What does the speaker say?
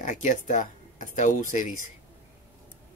Aquí hasta U se dice.